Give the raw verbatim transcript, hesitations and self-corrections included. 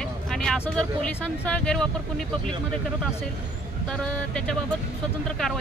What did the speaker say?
आणि असं जर पोलिसांचा गैरवापर कोणी पब्लिकमध्ये करत असेल तर त्याच्याबाबत स्वतंत्र कारवाई.